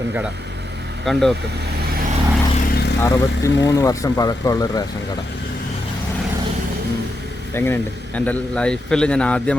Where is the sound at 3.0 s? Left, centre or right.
Centre.